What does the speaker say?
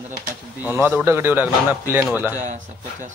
ᱱᱚᱣᱟ ᱫᱚ ᱩᱰᱟᱹᱜ ᱜᱟᱹᱰᱤ ᱵᱟᱞᱟ ᱠᱟᱱᱟ, ᱚᱱᱟ ᱯᱞᱮᱱ ᱵᱟᱞᱟ᱾ 50, 50।